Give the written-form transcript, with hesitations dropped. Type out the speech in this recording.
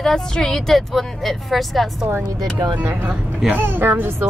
That's true, you did. When it first got stolen, you did go in there, huh? Yeah. And I'm just the